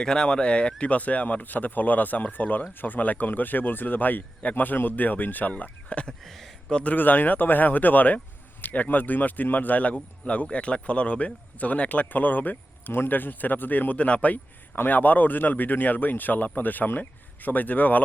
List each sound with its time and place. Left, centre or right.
0.0 s speech: centre
6.2 s speech: centre
6.7 s speech: left
6.9 s speech: left